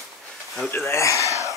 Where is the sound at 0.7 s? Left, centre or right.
Left.